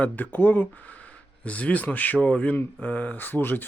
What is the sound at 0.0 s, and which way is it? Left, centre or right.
Speech, left.